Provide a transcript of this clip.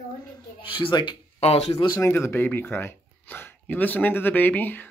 She's like, oh, she's listening to the baby cry. You listening to the baby?